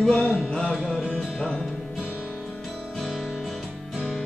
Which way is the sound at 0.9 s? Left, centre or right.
Centre.